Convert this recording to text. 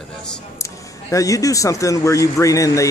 This. Now you do something where you bring in the